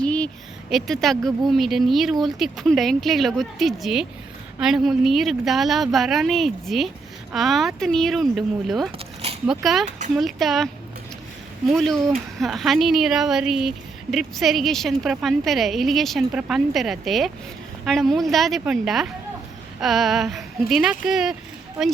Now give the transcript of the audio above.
ಈ ಎತ್ತು ತಗ್ಗು ಭೂಮಿಡ್ ನೀರು ಓಲ್ ತಿಕ್ಕುಂಡ ಎಂಕ್ಲೆಗ್ಲ ಗೊತ್ತಿಜ್ಜಿ. ಆಂಡ ಮೂಲು ನೀರುಗ್ ದಾಲ ಬರನೇ ಇಜ್ಜಿ, ಆತ್ ನೀರುಂಡು ಮೂಲು. ಬೊಕ ಮುಲ್ತ ಮೂಲು ಹನಿ ನೀರಾವರಿ, ಡ್ರಿಪ್ಸ್ ಇರಿಗೇಷನ್ ಪೂರ ಪನ್ಪೆರೆ, ಇರಿಗೇಷನ್ ಪೂರ ಪನ್ಪೆರತೆ. ಆಂಡ ಮೂಲು ದಾದೆ ಪಂಡ ದಿನಕ್. ಒಂಜಿ.